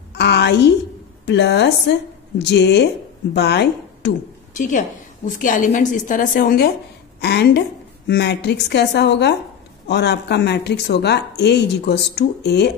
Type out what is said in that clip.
I plus j by 2, ठीक है। उसके एलिमेंट्स इस तरह से होंगे एंड मैट्रिक्स कैसा होगा, और आपका मैट्रिक्स होगा A is equals to A।